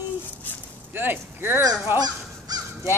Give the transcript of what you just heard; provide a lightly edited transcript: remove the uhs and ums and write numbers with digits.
Good girl.